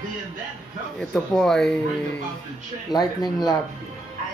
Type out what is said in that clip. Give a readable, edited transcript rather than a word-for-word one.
Ito po ay Lightning Lab.